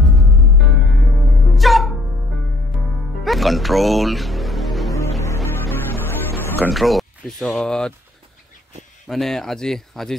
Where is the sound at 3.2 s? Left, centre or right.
Centre.